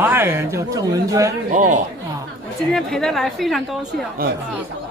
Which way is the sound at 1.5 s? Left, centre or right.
Right.